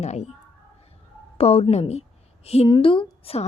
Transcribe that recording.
Pournami Hindu.